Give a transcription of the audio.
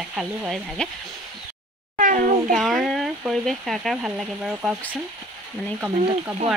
দেখালোঁ হয় ভাগে। আৰু গাঁৱৰ পৰিৱেশ কাৰ কাৰ ভাল লাগে বাৰু কওকচোন, মানে কমেণ্টত ক'ব।